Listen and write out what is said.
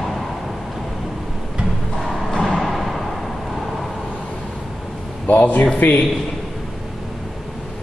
Balls of your feet.